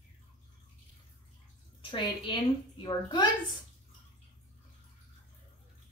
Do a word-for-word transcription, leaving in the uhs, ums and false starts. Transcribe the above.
Trade in your goods.